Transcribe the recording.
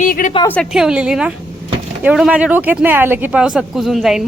मी इकडे पावसात ठेवलेली ना, एवढं माझ्या डोक्यात नाही आलं की पावसात कुजून जाईन.